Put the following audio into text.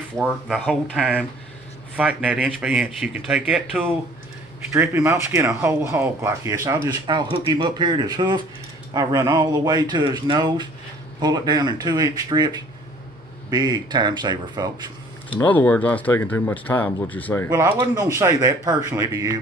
Work the whole time, fighting that inch by inch. You can take that tool, strip him. I'll skin a whole hog like this. I'll hook him up here at his hoof. I'll run all the way to his nose, pull it down in 2-inch strips. Big time saver, folks. In other words, I was taking too much time, is what you're saying. Well, I wasn't going to say that personally to you.